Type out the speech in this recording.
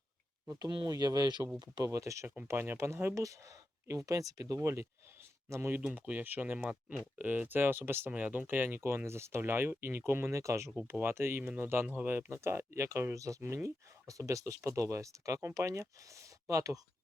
Ну, тому я вирішив був попробувати ще компанія Пан Гарбуз. І, в принципі, доволі, на мою думку, якщо нема. Ну, це особиста моя думка, я нікого не заставляю і нікому не кажу купувати іменно даного виробника. Я кажу, за мені особисто сподобалась така компанія. Багато.